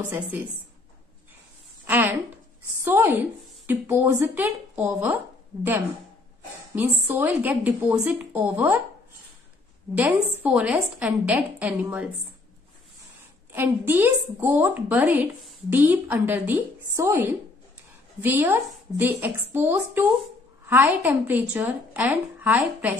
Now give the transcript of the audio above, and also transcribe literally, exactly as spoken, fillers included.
Processes and soil deposited over them, means soil get deposit over dense forest and dead animals, and these got buried deep under the soil where they exposed to high temperature and high pressure.